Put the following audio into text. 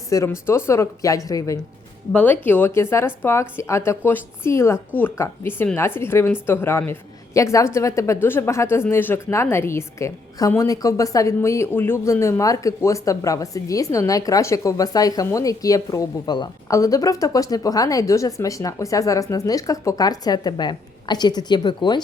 Сиром 145 гривень. Балики окі зараз по акції, а також ціла курка 18 гривень 100 грамів. Як завжди, в АТБ дуже багато знижок на нарізки. Хамон і ковбаса від моєї улюбленої марки Коста Брава. Це дійсно найкраща ковбаса і хамон, які я пробувала. Але Добров також непогана і дуже смачна. Уся зараз на знижках по карті АТБ. А ще тут є бекон.